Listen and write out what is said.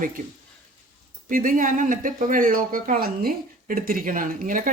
വെക്കും. അപ്പം ഇത് ഞാൻ എന്നിട്ട് ഇപ്പോൾ വെള്ളമൊക്കെ കളഞ്ഞ് എടുത്തിരിക്കണതാണ്. ഇങ്ങനെ.